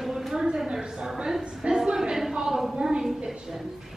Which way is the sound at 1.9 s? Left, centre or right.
Right.